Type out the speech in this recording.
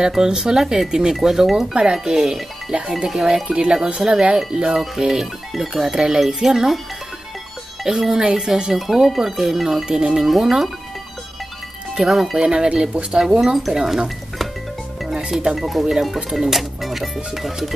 La consola, que tiene 4 huevos para que la gente que vaya a adquirir la consola vea lo que va a traer la edición, ¿no? Es una edición sin juego porque no tiene ninguno. Que vamos, podían haberle puesto alguno, pero no. Aún así tampoco hubieran puesto ninguno formato físico, así que.